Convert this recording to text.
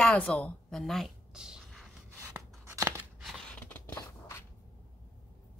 Dazzle the night.